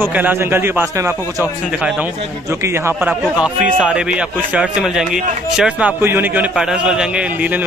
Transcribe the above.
तो कैलाश अंकल जी के पास में मैं आपको कुछ ऑप्शन दिखाता हूँ, जो कि यहाँ पर आपको काफ़ी सारे भी आपको शर्ट्स मिल जाएंगी। शर्ट्स में आपको unique unique patterns मिल जाएंगे, लीलन।